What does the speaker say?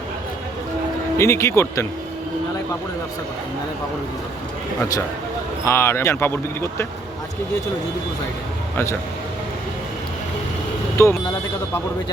ইনি কি করতেন? উনি মেলায় পাপড়ের ব্যবসা করতেন, মেলায় পাপড় বিক্রি করতেন। আচ্ছা, আর যান পাপড় বিক্রি করতে? আজকে গিয়েছিল যদুপুর সাইডে। আচ্ছা, তো মেলা থেকে তো পাপড় বেচে।